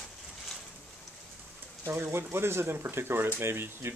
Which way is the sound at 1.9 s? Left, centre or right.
Right.